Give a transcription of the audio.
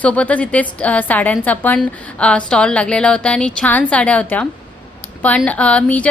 सोबतच इथे साड्यांचा पण स्टॉल लागलेला होता आणि छान साड्या होत्या. पण मी ज्या